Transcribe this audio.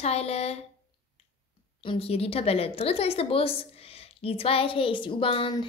Teile und hier die Tabelle. Dritter ist der Bus, die zweite ist die U-Bahn.